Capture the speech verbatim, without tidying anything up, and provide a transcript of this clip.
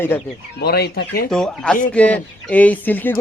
থাকে। বড়াই থাকে। তো আজকে এই সিল্কি।